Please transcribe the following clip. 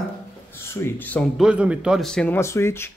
Suíte. São dois dormitórios sendo uma suíte.